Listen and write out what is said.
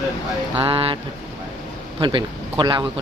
ป้าดเพิ่นเป็นคนลาวหรือคน